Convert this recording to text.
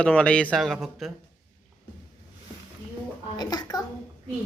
तुम्हाला हे सांगा फक्त. You are दाखव.